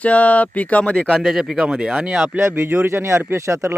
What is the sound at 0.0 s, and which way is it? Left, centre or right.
Speech, left.